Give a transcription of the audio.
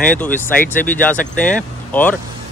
तो इस साइड से भी जा सकते हैं और